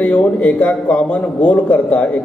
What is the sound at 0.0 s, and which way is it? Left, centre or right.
A man's voice, left.